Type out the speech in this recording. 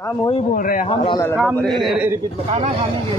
हम वही बोल रहे हैं, हम काम नहीं, खाना खाने के।